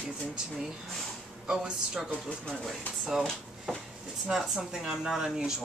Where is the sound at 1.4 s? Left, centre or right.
Centre.